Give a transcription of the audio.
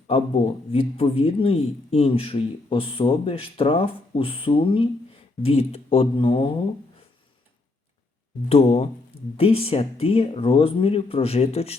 Або відповідної іншої особи штраф у сумі від 1 до 10 розмірів прожиточного.